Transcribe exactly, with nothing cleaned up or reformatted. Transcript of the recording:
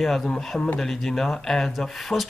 Azam Muhammad Ali Jinnah as the first.